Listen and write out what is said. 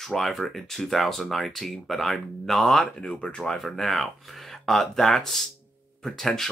Driver in 2019, but I'm not an Uber driver now. That's potentially.